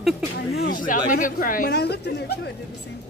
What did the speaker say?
I know. I'll make him cry. When I looked in there too, I did the same.